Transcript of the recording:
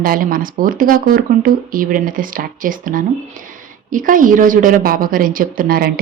ఉండాలని మనస్ఫూర్తిగా కోరుకుంటూ ఈ వీడియోనైతే స్టార్ట్ చేస్తున్నాను. ఇక ఈ రోజు వీడియోలో బాబాగారు ఏం చెప్తున్నారంటే,